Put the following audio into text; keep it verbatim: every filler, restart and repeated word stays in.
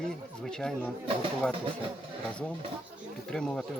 І, звичайно, гуртуватися разом, підтримувати.